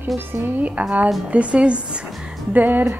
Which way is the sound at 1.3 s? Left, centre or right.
Right.